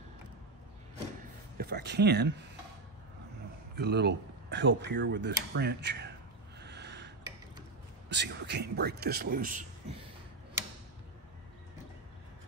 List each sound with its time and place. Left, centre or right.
1.6 s speech: right
3.7 s speech: right
6.6 s a sound: right
8.1 s a man's voice: right